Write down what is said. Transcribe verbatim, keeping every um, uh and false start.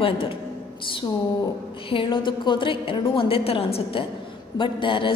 Weather. So ಹೇಳೋದಕ್ಕೋದರೆ ಎರಡೂ ಒಂದೇ ಥರ ಅನಿಸುತ್ತೆ, but there.